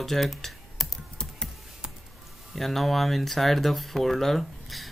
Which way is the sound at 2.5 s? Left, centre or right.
Centre.